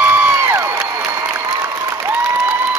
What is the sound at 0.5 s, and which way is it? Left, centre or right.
Crowd, right.